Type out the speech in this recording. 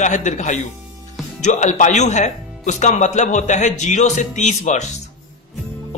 है दीर्घायु। जो अल्पायु है उसका मतलब होता है 0 से 30 वर्ष।